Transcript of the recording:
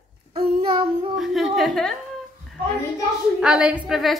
Nom, nom, nom. Ale îmi spre.